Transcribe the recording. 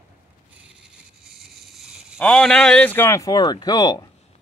Oh, now it is going forward. Cool.